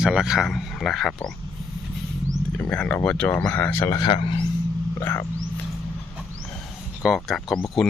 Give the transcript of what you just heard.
สารคามนะครับผม ทีมงานอบจมหาสารคาม นะครับ ก็กราบขอบพระคุณ